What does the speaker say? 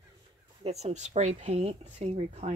Get some spray paint. See, recline.